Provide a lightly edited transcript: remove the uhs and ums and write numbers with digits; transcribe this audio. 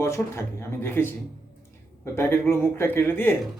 বছর থাকে, আমি দেখেছি। ওই প্যাকেটগুলো মুখটা কেটে দিয়ে।